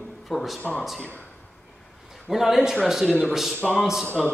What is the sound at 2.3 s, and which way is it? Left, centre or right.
A man's voice, centre.